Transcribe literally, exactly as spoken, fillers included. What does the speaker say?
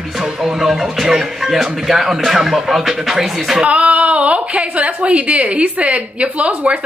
Oh no, yo, yeah, I'm the guy on the camera. I got the craziest flow. Oh, okay, so that's what he did. He said, your flow's worse.